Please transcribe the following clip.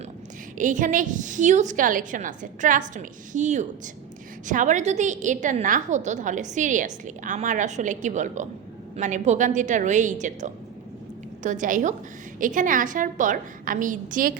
এইখানে huge collection আছে, trust me, huge. সাভারে যদি এটা না হতো তাহলে সিরিয়াসলি আমার আসলে কি বলবো, মানে ভোগান্তিটা রয়েই যেত। তো যাই হোক, এখানে আসার পর আমি যে